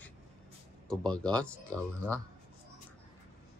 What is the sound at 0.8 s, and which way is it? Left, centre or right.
Speech, centre.